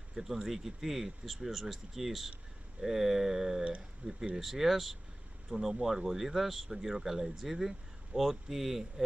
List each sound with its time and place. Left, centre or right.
0.1 s speech: centre
4.0 s speech: right
4.4 s speech: centre